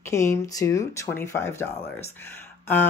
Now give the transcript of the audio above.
Came to $25.